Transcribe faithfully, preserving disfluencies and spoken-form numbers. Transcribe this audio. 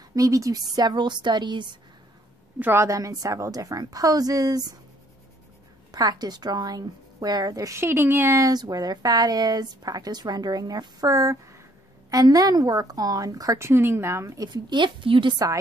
Maybe do several studies, draw them in several different poses, practice drawing where their shading is, where their fat is, practice rendering their fur, and then work on cartooning them if, if you decide.